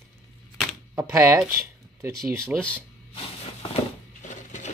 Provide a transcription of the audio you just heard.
A patch that's useless.